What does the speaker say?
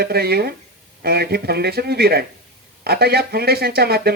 येऊन ही फाउंडेशन उभी राहील. आता या फाउंडेशनच्या माध्यमातून.